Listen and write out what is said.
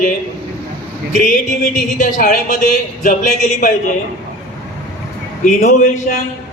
Creativity ही त्या शाळेमध्ये जपल्या गेली पाहिजे. इनोव्हेशन.